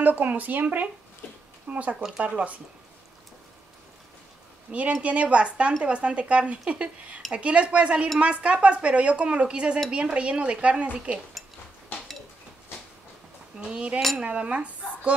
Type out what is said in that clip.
Como siempre, vamos a cortarlo así. Miren, tiene bastante, bastante carne. Aquí les puede salir más capas, pero yo como lo quise hacer bien relleno de carne, así que miren nada más.